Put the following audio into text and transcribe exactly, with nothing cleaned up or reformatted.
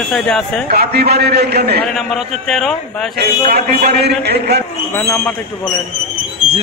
সাইডে আছে। কাদিবাড়ির এইখানে বাড়ি নাম্বার হচ্ছে তেরো। ভাইয়ের সাথে কাদিবাড়ির এইখানে। ভাইয়ের নাম্বারটা একটু বলেন।